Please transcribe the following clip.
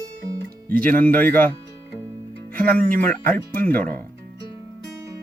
이제는 너희가 하나님을 알 뿐더러.